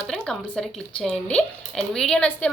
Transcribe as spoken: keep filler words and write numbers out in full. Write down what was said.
మాత్రం compulsory click చేయండి. And video నచ్చితే.